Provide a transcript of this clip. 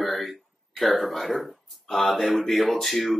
Care provider. They would be able to